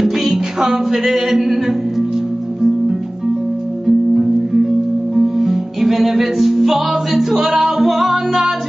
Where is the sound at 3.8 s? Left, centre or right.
Centre.